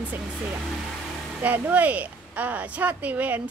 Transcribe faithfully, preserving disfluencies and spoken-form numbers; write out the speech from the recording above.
เสี่ยงๆแต่ด้วย ชาติเวร